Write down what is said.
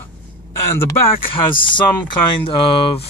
And the back has some kind of